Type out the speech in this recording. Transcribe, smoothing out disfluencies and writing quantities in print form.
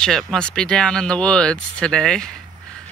Chip must be down in the woods today.